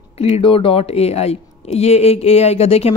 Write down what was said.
Credo.ai, ये एक AI का, देखें।